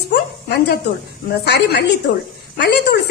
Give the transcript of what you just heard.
Spoon மஞ்சத்தூள், sorry மல்லித்தூள்.